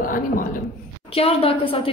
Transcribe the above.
animală. Chiar dacă s-a